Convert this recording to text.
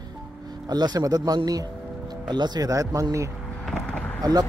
अल्लाह से मदद मांगनी है, अल्लाह से हिदायत मांगनी है। अल्लाह।